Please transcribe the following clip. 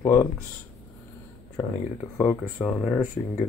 Plugs. Trying to get it to focus on there so you can get